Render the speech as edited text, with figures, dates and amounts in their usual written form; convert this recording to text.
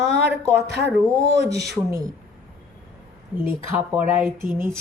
কথা রোজ শুনি। লেখাপড়ায় তিনি।